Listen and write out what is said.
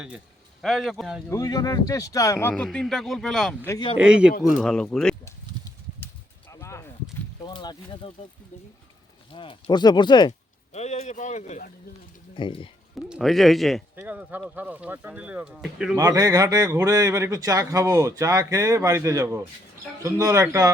এই যে দুইজনের চেষ্টায় মাত্র তিনটা গোল পেলাম। দেখি আর এই যে কুল, ভালো কুল। তোমার লাঠিটা দাও তো একটু দেখি। পড়ছে পড়ছে। এই যে পাওয়া গেছে। এই যে হয়েছে হয়েছে। ঠিক আছে, ছাড়ো ছাড়ো, কয়েকটা নিলেই হবে। মাঠে ঘাটে ঘুরে এবার একটু চা খাবো, চা খেয়ে বাড়িতে যাব। সুন্দর একটা।